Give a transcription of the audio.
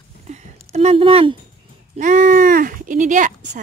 Teman-teman, nah ini dia.